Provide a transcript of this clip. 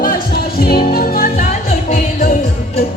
ভালোবাসা সেই তো মজা লুটেলো।